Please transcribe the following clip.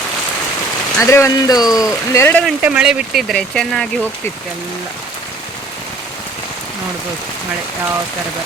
ಆದರೆ ಒಂದೆರಡು ಗಂಟೆ ಮಳೆ ಬಿಟ್ಟಿದ್ರೆ ಚೆನ್ನಾಗಿ ಹೋಗ್ತಿತ್ತು ಎಲ್ಲ. ನೋಡ್ಬೋದು ಮಳೆ ಯಾವ ಥರ.